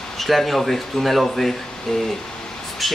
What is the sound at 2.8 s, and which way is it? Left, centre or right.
Speech, centre.